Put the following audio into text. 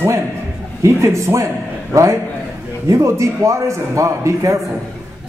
Swim. He can swim, right? You go deep waters and wow, be careful.